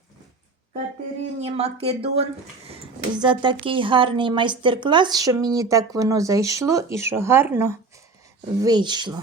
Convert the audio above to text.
Катерині Македон за такий гарний майстер-клас, що мені так воно зайшло і що гарно вийшло.